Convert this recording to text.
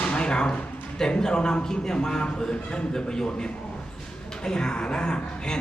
ให้เรา แต่เมื่อเรานำคลิปเนี่ยมาเปิดให้มันเกิดประโยชน์เนี่ย ไอ้หารากแพ